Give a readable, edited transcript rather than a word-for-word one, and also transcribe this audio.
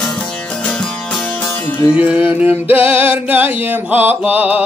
Düğünüm derneğim hala.